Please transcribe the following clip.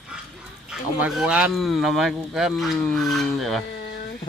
เอาไม้กูกันเอาไม้กูกันเดี๋ยว